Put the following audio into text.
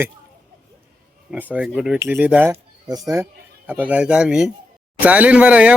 मस्त एक गुड भेटलेली दा मस्त. आता जायचं आम्ही. चालेल बरं या.